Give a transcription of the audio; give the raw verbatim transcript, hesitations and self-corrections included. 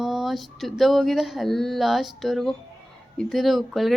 ಅಷ್ಟು ಉದ್ದ ಹೋಗಿದೆ ಅಲ್ಲಿ ಲಾಸ್ಟ್ವರೆಗೂ. ಇದ್ರ ಒಳಗಡೆ.